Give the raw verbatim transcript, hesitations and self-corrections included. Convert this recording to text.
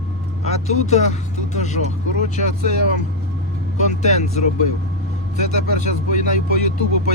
А тут, а, тут жах. Коротше, а це я вам контент зробив. Це тепер зараз по, по Ютубу.